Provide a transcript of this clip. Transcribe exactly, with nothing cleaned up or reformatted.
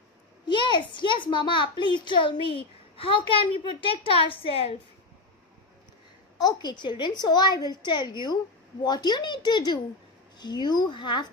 Yes, yes, Mama, please tell me, how can we protect ourselves? Okay, children, so I will tell you what you need to do. You have